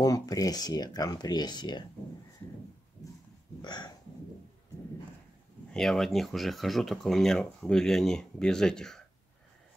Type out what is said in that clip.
Компрессия, компрессия. Я в одних уже хожу, только у меня были они без этих.